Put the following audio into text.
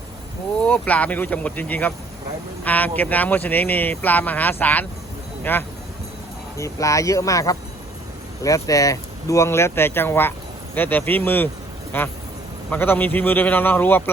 โอ้ปลาไม่รู้จะหมดจริงๆครับ อ่างเก็บน้ำห้วยเสนงนี่ปลามหาศาล นะ มีปลาเยอะมากครับ แล้วแต่ดวงแล้วแต่จังหวะ แล้วแต่ฝีมือนะ มันก็ต้องมีฝีมือด้วยพี่น้องเนาะรู้ว่าปลา